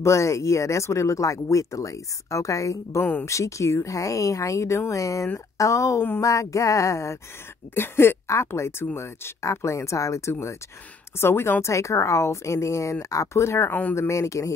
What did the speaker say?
But yeah, that's what it looked like with the lace. Okay, boom. She cute. Hey, how you doing? Oh my God. I play too much. I play entirely too much. So we gonna take her off, and then I put her on the mannequin head.